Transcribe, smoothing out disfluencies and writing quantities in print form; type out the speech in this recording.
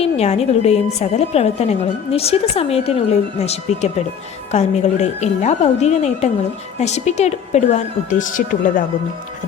ജ്ഞാനികളുടെയും സകല പ്രവർത്തനങ്ങളും നിശ്ചിത സമയത്തിനുള്ളിൽ നശിപ്പിക്കപ്പെടും. കർമ്മികളുടെ എല്ലാ ഭൗതിക നേട്ടങ്ങളും നശിപ്പിക്കപ്പെടുവാൻ ഉദ്ദേശിച്ചിട്ടുള്ളതാകുന്നു. അത്.